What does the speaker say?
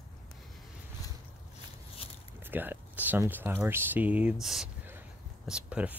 We've got sunflower seeds. Let's put a